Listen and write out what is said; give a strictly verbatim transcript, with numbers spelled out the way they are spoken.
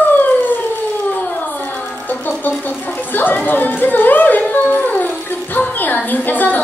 있어? 어, 예뻐. 그 펑이 아니고 약간.